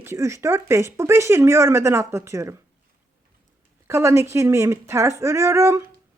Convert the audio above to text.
2, 3, 4, 5. Bu 5 ilmeği örmeden atlatıyorum. Kalan 2 ilmeğimi ters örüyorum.